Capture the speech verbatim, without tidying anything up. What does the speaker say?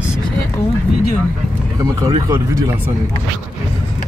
Ṣé òun fídíò ni? Ẹ mọ̀ kàn record video lásán ni.